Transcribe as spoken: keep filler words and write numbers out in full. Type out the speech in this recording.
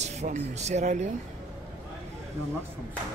From Sierra Leone? You're not from Sierra.